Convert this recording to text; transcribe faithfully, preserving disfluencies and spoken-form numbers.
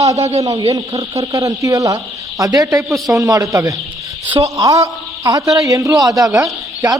ಆದಾಗ ನಾವು ಏನು ಕರ್ ಕರ್ ಕರ್ ಅಂತೀವಲ್ಲ, ಅದೇ ಟೈಪ್ ಸೌಂಡ್ ಮಾಡುತ್ತವೆ. ಸೊ ಆ ಆ ಥರ ಏನರೂ ಆದಾಗ ಯಾರು.